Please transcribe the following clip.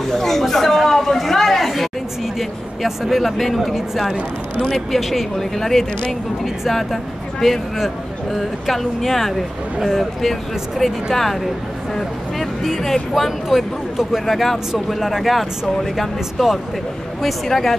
Possiamo continuare? Insidie e a saperla bene utilizzare. Non è piacevole che la rete venga utilizzata per calunniare, per screditare, per dire quanto è brutto quel ragazzo o quella ragazza o le gambe storte. Questi ragazzi.